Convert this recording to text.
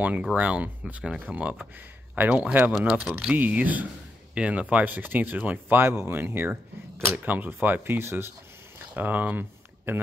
One ground that's going to come up. I don't have enough of these in the 5/16. There's only 5 of them in here because it comes with 5 pieces. And